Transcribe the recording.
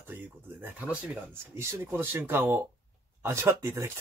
ということでね、楽しみなんですけど、一緒にこの瞬間を味わっていただきたい。